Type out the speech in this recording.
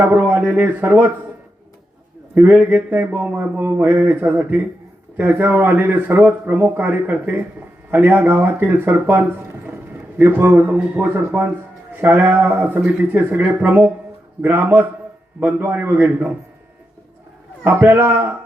त्याबरोबर आलेले सर्वच, मी वेळ घेत नाही याच्यासाठी, त्याच्यावर आलेले सर्वच प्रमुख कार्यकर्ते आणि या गावातील सरपंच, उपसरपंच, शाळा समितीचे सगळे प्रमुख, ग्रामस्थ बंधू आणि भगिनींनो, आपल्याला.